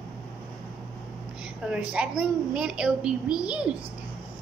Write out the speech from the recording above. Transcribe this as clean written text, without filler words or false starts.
From a recycling bin, it will be reused.